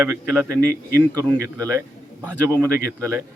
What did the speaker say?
व्यक्तीला त्यांनी इन करून घेतलेलं आहे, भाजपमध्ये घेतलेलं आहे.